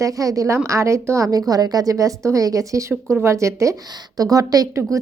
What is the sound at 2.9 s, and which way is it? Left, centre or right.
A woman's voice, right.